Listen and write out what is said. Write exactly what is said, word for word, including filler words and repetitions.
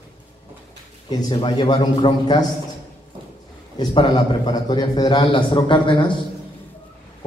Quien se va a llevar un Chromecast es para la Preparatoria Federal Lázaro Cárdenas.